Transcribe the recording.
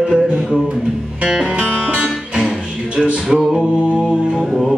Let her go. She just goes.